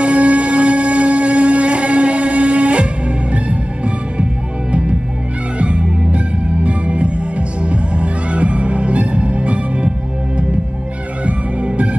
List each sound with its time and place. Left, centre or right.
0.0 s music: right
5.6 s music: right
11.2 s music: right